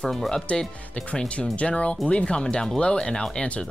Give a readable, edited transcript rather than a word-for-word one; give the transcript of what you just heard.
Firmware update, the Crane 2 in general, leave a comment down below and I'll answer them.